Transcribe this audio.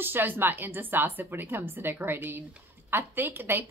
Shows my indecisive when it comes to decorating. I think they